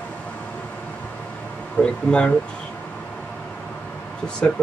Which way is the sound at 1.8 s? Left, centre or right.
Centre.